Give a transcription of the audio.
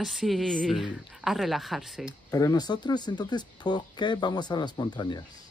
Y a relajarse. Pero nosotros, entonces, ¿por qué vamos a las montañas?